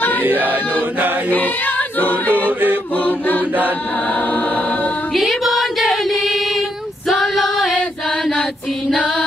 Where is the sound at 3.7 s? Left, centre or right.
Left.